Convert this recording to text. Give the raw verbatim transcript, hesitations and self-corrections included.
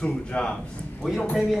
Two jobs. Well, you don't pay me.